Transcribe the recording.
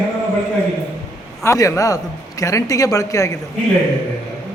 ಹಣ ಬಳಕೆ ಆಗಿಲ್ಲ. ಅದೆಲ್ಲ ಅದು ಗ್ಯಾರಂಟಿಗೆ ಬಳಕೆ ಆಗಿದೆ. ಇಲ್ಲ ಇಲ್ಲ ಇಲ್ಲ ಇಲ್ಲ.